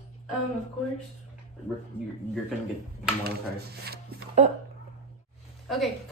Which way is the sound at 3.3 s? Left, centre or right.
Right.